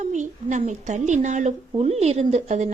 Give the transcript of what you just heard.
நம்மை தள்ளினாலும் உள்ளிருந்து அது.